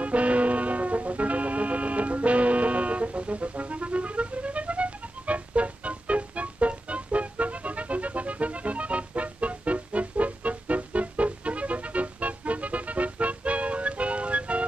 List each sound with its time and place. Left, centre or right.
0.0 s music: right